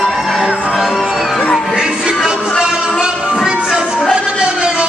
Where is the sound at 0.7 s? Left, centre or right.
Centre.